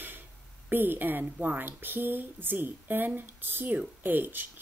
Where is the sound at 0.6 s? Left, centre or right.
Right.